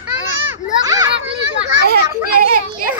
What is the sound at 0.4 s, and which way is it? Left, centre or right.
Children playing, centre.